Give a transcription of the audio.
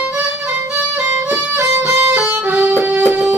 (no speech)